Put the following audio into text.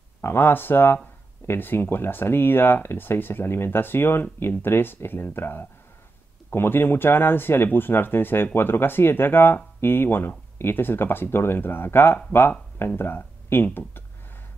A masa, el 5 es la salida, el 6 es la alimentación y el 3 es la entrada. Como tiene mucha ganancia, le puse una resistencia de 4K7 acá y bueno, y este es el capacitor de entrada. Acá va la entrada, input.